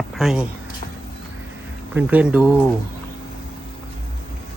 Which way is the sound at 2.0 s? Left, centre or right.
Centre.